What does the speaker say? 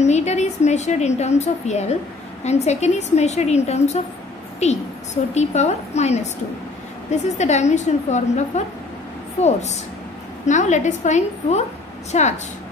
Meter is measured in terms of L and second is measured in terms of T. So T power minus 2. This is the dimensional formula for force. Now let us find for charge.